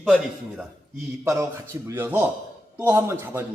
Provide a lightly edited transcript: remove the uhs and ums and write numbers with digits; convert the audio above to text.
이빨이 있습니다. 이 이빨하고 같이 물려서 또 한번 잡아줍니다.